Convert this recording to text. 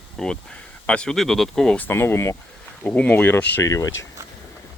От. А сюди додатково встановимо гумовий розширювач.